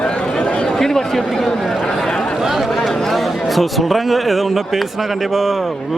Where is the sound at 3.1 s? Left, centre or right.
Centre.